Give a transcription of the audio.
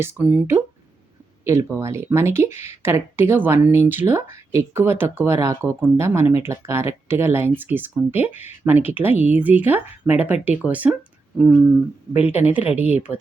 చేసుకుంటూ వెళ్ళిపోవాలి. మనకి కరెక్ట్గా 1 ఇంచ్లో ఎక్కువ తక్కువ రాకోకుండా మనం ఇట్లా కరెక్ట్గా లైన్స్ గీసుకుంటే మనకి ఇట్లా ఈజీగా మెడపట్టి కోసం బెల్ట్ అనేది రెడీ అయిపోతుంది.